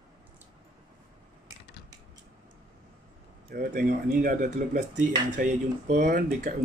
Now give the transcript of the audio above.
So, tengok ni ada telur plastik yang saya jumpa dekat.